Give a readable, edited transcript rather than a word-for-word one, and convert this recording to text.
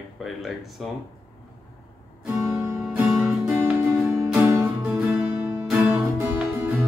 I like the song.